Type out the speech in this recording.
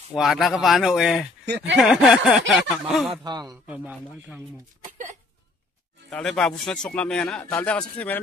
Wada ke pano e. Mama thang. Oh, mama thang mo. Da·alde babusna chrokna am·engana. Da·alde angsa camera.